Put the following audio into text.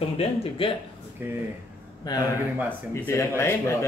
Kemudian juga Oke. Nah, Lagi nih Mas yang bisa ide yang lain.